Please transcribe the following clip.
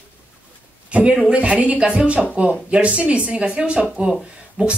교회를 오래 다니니까 세우셨고 열심히 있으니까 세우셨고.